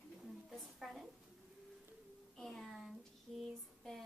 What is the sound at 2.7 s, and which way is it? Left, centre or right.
Child singing, centre.